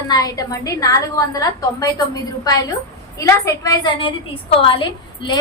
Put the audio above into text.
Item అండి, 499 రూపాయలు. ఇలా సెట్ వైజ్ అనేది తీసుకోవాలి.